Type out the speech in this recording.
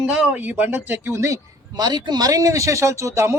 ఈ బండకు చెక్కి ఉంది. మరిన్ని విశేషాలు చూద్దాము.